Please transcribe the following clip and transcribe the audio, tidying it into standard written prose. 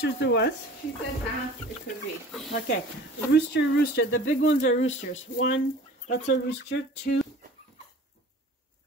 There was. She said half, it could be. Okay, rooster, rooster. The big ones are roosters. One, that's a rooster. Two.